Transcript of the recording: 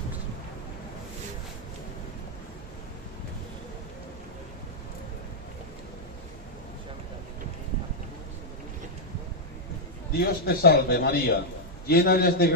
Dios te salve María, llena eres de